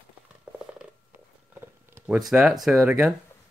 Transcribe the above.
What's that? Say that again.